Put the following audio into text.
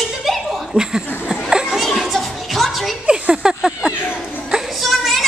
The big one. I mean, it's a free country. So I ran.